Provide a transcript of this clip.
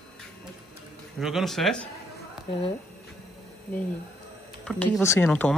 Jogando CS? Uhum. E aí? Por que você não toma?